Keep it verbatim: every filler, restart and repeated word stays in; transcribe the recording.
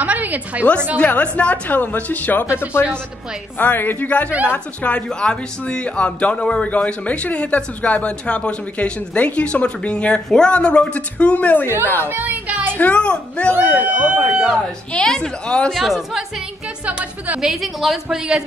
I'm not even gonna tell you where we're going. Let's, Yeah, let's not tell them. Let's just show up at the place. let's just Show up at the place. All right, if you guys are not subscribed, you obviously um, don't know where we're going, so make sure to hit that subscribe button, turn on post notifications. Thank you so much for being here. We're on the road to two million now. two million, guys. two million! Oh my gosh. And this is awesome. We also just want to say thank you guys so much for the amazing love and support that you guys have